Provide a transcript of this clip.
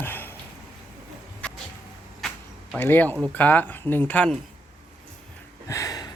ไปแล้วลูกค้าหนึ่งท่าน.